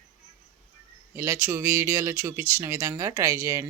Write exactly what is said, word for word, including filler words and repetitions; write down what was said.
ఇలా చూ వీడియోలో చూపించిన విధంగా ట్రై చేయండి.